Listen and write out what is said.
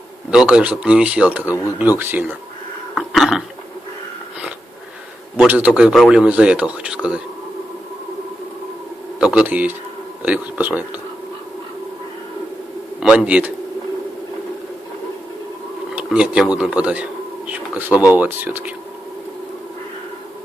Долго, конечно, чтоб не висел, так будет глюк сильно. Больше только и проблем из-за этого, хочу сказать. Там кто-то есть. Давайте хоть посмотрим, кто. Мандит. Нет, не буду нападать. Еще пока слабоват все-таки.